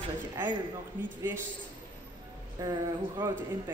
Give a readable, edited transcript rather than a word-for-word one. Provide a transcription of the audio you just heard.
Dat je eigenlijk nog niet wist hoe groot de impact.